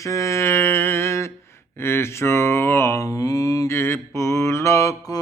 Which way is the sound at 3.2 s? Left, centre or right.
Left.